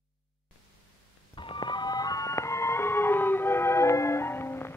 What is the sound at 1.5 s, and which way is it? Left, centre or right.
Music, left.